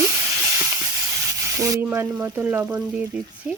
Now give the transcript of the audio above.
পরিমাণ মতো লবণ দিয়ে দিচ্ছি।